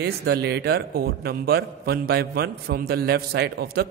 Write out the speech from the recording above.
Place the letter or number one by one from the left side of the